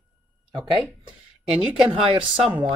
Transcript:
Okay? And you can hire someone.